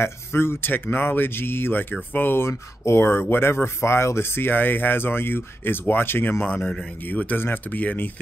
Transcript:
Through technology like your phone or whatever file the CIA has on you is watching and monitoring you. It doesn't have to be